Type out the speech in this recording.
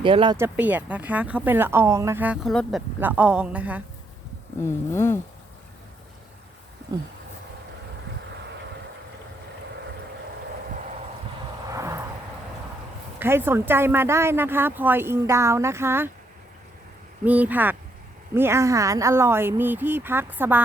เดี๋ยวเราจะเปียกนะคะ เขาเป็นละอองนะคะเขาลดแบบละอองนะคะ ใครสนใจมาได้นะคะพลอยอิงดาวนะคะ มีผัก มีอาหารอร่อย มีที่พักสบาย